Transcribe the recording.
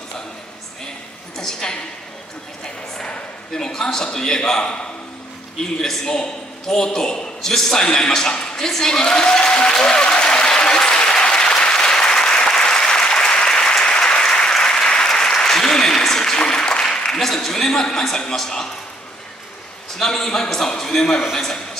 残念ですね。また次回に考えたいです。でも感謝といえば、イングレスもとうとう10歳になりました。 10歳になりました。 10年ですよ、10年。皆さん10年前って何されてました？ちなみに舞子さんは10年前は何されてまし